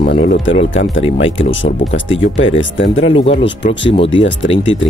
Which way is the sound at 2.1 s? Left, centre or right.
Left.